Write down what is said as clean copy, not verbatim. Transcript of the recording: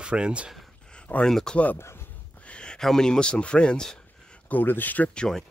Friends are in the club? How many Muslim friends go to the strip joint?